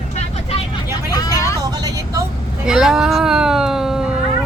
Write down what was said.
ยังไม่ได้ say hello กันเลยยายตุ้ม Hello.